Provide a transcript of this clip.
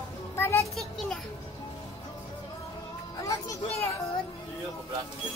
Mana cikina? Mana cikina? Iya,